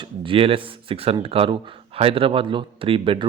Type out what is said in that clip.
GLS 600 car, హైదరాబాద్లో 3 bedroom.